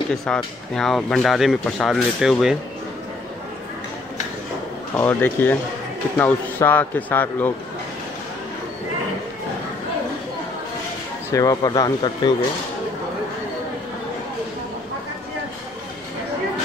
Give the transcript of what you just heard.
के साथ यहाँ भंडारे में प्रसाद लेते हुए। और देखिए कितना उत्साह के साथ लोग सेवा प्रदान करते हुए।